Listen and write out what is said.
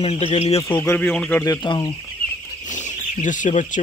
Minute के लिए fogger भी ऑन कर देता हूँ, जिससे बच्चे।